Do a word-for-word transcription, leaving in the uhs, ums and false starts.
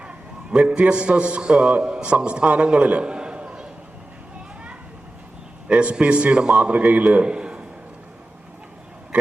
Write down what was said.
വ്യത്യസ്ത സംസ്ഥാനങ്ങളിൽ S P സിയുടെ മാതൃകയിൽ.